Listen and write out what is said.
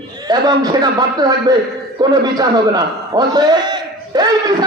এবং সেটা বাড়তে থাকবে, কোনো বিচার হবে না। অতএব এই বিচার।